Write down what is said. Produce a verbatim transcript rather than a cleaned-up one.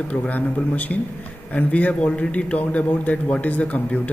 Programmable machine, and we have already talked about that what is the computer.